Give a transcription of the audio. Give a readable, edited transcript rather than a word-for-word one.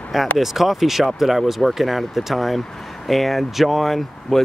At this coffee shop that I was working at at the time, and John